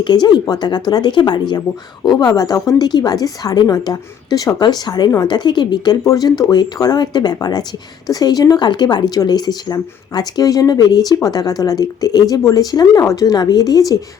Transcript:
থেকে যাই, পতাকা তোলা দেখে বাড়ি যাব। ও বাবা, তখন দেখি বাজে 9:30। তো সকাল 9:30 থেকে বিকেল পর্যন্ত ওয়েট করাও একটা ব্যাপার আছে। তো সেই জন্য কালকে বাড়ি চলে এসেছিলাম। আজকে ওই জন্য বেরিয়েছি পতাকা তোলা দেখতে। এই যে বলেছিলাম না অটো নামিয়ে দিয়েছে।